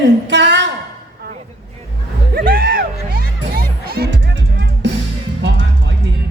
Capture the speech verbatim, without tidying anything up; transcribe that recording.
หนึ่งเก้า พอฮะขออีกที